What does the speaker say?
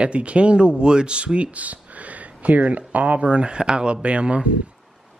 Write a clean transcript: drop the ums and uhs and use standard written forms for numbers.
At the Candlewood Suites here in Auburn, Alabama.